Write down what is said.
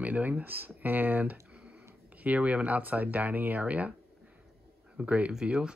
Me doing this. And here we have an outside dining area. A great view.